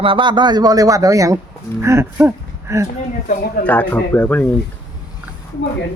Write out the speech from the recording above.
หน้าบ้านเนาะ จะบอกเลขวัดเอาหยัง จากข้าวเปลือกมันนี่